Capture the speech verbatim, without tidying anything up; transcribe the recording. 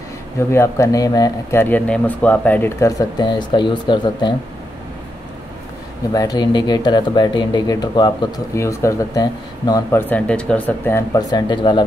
जो भी आपका नेम है, कैरियर नेम, उसको आप एडिट कर सकते हैं, इसका यूज़ कर सकते हैं। जो बैटरी इंडिकेटर है तो बैटरी इंडिकेटर को आपको यूज़ कर सकते हैं, नॉन परसेंटेज कर सकते हैं, परसेंटेज वाला।